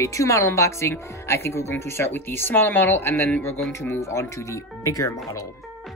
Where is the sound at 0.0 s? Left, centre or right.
Left.